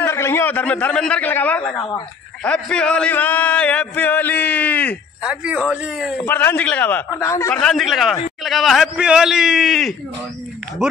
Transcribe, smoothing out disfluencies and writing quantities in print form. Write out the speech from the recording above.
के लगियो, धर्मेंद्र के लगावा। हैप्पी होली भाई, हैप्पी होली। हैप्पी होली। प्रधान जी के लगावा, प्रधान जी के लगावा, लगावा। हैप्पी होली।